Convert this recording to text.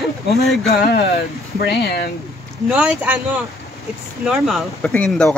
Oh my God. Brand. No, it's ano, it's normal. Patingin daw.